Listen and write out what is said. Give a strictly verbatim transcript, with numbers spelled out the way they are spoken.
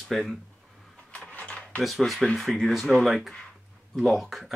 Spin. This will spin freely. There's no like lock.